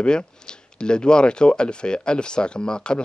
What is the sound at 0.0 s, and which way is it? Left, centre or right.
Speech, centre.